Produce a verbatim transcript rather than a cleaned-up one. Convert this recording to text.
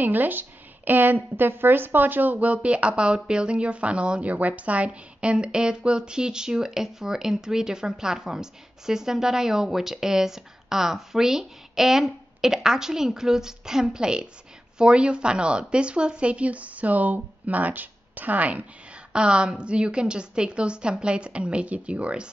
English. And the first module will be about building your funnel, your website, and it will teach you it for in three different platforms. Systeme dot i o, which is, uh, free, and it actually includes templates for your funnel. This will save you so much time. Um, you can just take those templates and make it yours.